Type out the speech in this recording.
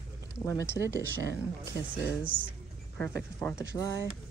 Limited edition kisses. Perfect for 4th of July.